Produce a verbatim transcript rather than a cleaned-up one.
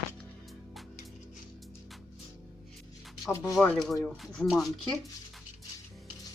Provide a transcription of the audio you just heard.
Обваливаю в манки.